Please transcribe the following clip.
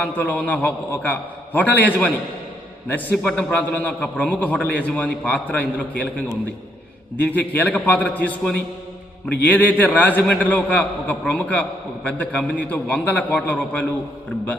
ప్రాంతంలో ఉన్న ఒక హోటల్ యజమాని, నర్సీపట్నం ప్రాంతంలో ఉన్న ఒక ప్రముఖ హోటల్ యజమాని పాత్ర ఇందులో కీలకంగా ఉంది. దీనికి కీలక పాత్ర తీసుకొని మరి ఏదైతే రాజమండ్రిలో ఒక ప్రముఖ ఒక పెద్ద కంపెనీతో వందల కోట్ల రూపాయలు.